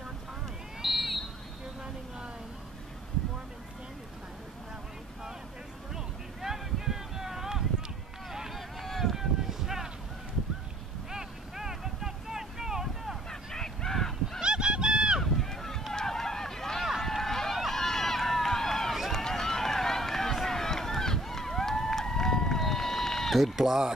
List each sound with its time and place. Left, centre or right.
0.8 s a sound: centre
5.9 s a sound: centre
8.3 s vehicle: centre
9.1 s a sound: centre
11.1 s vehicle: centre
13.3 s honk: centre
14.4 s goose: right
15.4 s run: centre
15.9 s vehicle: centre
17.0 s run: centre
23.3 s speech: centre